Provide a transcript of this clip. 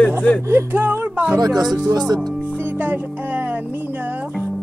The coal miner song. C'est un mineur.